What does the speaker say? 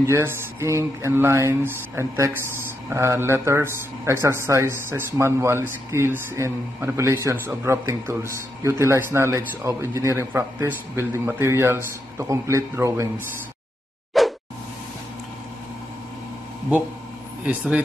Changes, ink and lines and text, letters, exercises, manual, skills in manipulations of drafting tools. Utilize knowledge of engineering practice, building materials to complete drawings. Book is written.